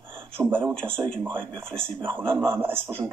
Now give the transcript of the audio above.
چون برای اون کسایی که می‌خوای بفرستی بخونن، اونا همه اسمشون.